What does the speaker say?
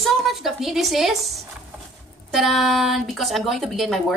So much, Daphne. This is, taran, because I'm going to begin my work.